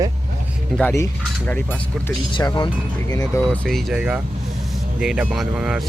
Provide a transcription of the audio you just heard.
গাড়ি গাড়ি পাস করতে দিচ্ছে এখন। এখানে তো সেই জায়গা যেটা বাঁধ ভাঙার।